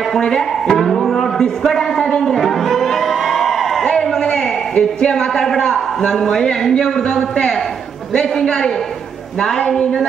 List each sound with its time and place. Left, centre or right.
0.2 s a man's voice: centre
0.8 s music: centre
1.6 s a man's voice: centre
2.0 s a sound: left
2.2 s music: centre
3.8 s a sound: centre
5.1 s a man's voice: centre
8.1 s a man's voice: centre